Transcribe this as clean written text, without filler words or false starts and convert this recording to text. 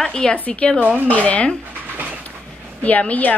Y así quedó, miren. Yummy, yummy.